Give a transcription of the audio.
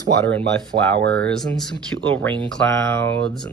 Water in my flowers and some cute little rain clouds.